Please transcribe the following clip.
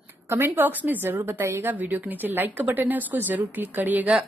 Comment box में जरूर बताइएगा। वीडियो के नीचे लाइक का बटन है, उसको जरूर क्लिक करिएगा।